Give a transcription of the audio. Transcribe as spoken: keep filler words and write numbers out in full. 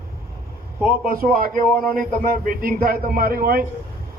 સો બસો આગેવાનોની તમે મીટિંગ થાય તમારી હોય.